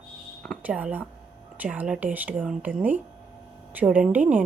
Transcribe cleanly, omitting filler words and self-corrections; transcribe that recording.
చాలా చాలా టేస్ట్గా ఉంటుంది. చూడండి, నేను.